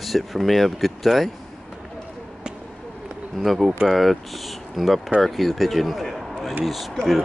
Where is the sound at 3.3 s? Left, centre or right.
Centre.